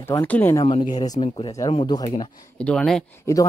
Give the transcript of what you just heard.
Tohan kile ena manu ke harassment kuri ase aru modu khai kena. Etu karne, etu